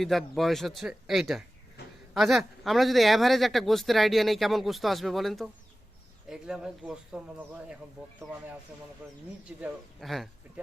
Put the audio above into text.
দাঁত বয়স হচ্ছে এইটা। আচ্ছা, আমরা যদি অ্যাভারেজ একটা গোস্তের আইডিয়া নেই, কেমন গোস্ত আসবে বলেন তো? এগুলা ভাই গোস্ত মনে করেন এখন বর্তমানে আছে মনে করেন নিচ যেটা, হ্যাঁ। এটা।